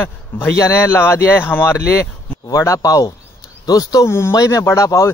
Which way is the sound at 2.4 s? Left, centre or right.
Left.